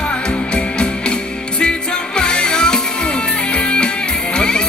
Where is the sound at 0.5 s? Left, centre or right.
Centre.